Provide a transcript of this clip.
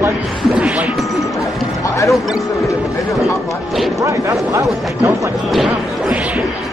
Like to see that. I don't think so either, but maybe on top platform. Right, that's what I was thinking. I was like, oh,